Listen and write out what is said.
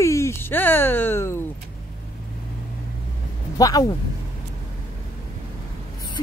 Zo. Wauw.